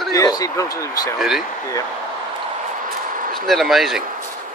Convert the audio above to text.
Yes, he built it himself. Did he? Yeah. Isn't that amazing?